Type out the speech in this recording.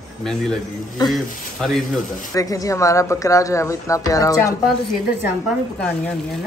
मेहंदी लगी, ये हर ईद में होता है। देखें जी, हमारा बकरा जो है वो इतना प्यारा हो। ਚਾਂਪਾਂ ਤੁਸੀਂ ਇੱਧਰ ਚਾਂਪਾਂ ਵੀ ਪਕਾਉਣੀਆਂ ਹੁੰਦੀਆਂ।